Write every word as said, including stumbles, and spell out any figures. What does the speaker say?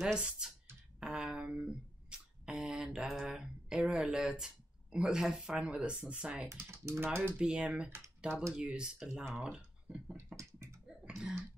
List, um, and uh, error alert. We'll have fun with this and say no B M Ws allowed.